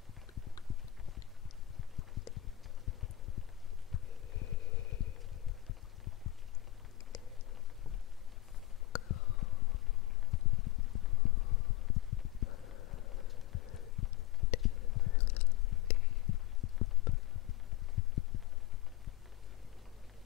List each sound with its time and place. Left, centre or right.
0.3 s clip-clop: left
3.9 s heart sounds: left
8.9 s a sound: left